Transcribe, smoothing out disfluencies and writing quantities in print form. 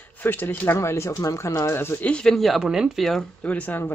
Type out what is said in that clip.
Fürchterlich langweilig auf meinem Kanal. Also ich, wenn hier Abonnent wäre, würde ich sagen,